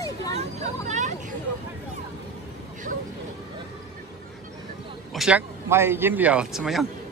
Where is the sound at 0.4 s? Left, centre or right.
Right.